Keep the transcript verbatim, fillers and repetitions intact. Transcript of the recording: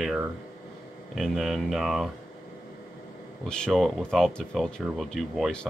There, and then uh, we'll show it without the filter. We'll do voice.